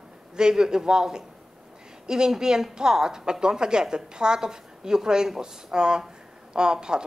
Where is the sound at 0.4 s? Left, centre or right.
Centre.